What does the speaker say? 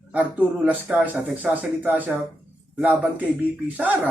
Arturo Lascañas at nagsasalita siya laban kay VP Sara.